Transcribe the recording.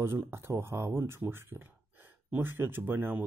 روزُن اَتھو ہاوُن چھُ مُشکِل۔ مُشکِل چھُ بنیومُت۔